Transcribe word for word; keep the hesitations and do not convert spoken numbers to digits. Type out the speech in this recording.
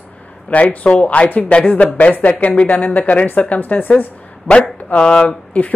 right? So I think that is the best that can be done in the current circumstances. But uh, if you